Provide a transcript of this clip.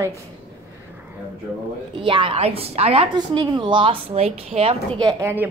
Like, Yeah, I have to sneak in the Lost Lake camp to get Andy.